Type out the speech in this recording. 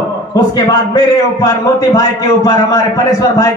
उसके बाद मेरे ऊपर, मोती भाई के ऊपर, हमारे पनेश्वर भाई।